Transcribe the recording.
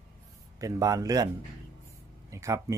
เป็นบานเลื่อน นี่ครับมี